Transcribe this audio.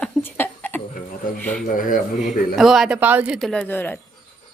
आता हे अमूलमध्ये येईल. हो, आता पाऊस येतलो जोरात.